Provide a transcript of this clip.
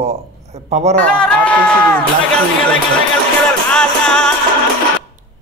Power of చేసి ఇది black screen.